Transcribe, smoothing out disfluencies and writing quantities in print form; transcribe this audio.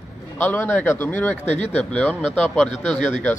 Άλλο 1 εκατομμύριο εκτελείται πλέον μετά από αρκετές διαδικασίες.